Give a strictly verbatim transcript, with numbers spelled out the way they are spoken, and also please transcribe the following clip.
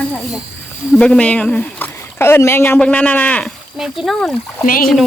เบิ่งแมงอะนะเขาเอิ้นแมงยังเบิ่งหน้าหน้าหน้า แมงจีนูน แมง